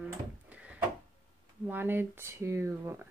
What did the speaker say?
Wanted to